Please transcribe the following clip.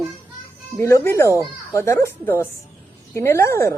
Bilo-bilo, padarusdos, kineler.